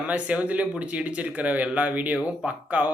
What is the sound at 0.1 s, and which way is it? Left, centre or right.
Speech, right.